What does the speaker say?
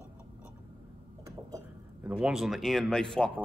And the ones on the end may flop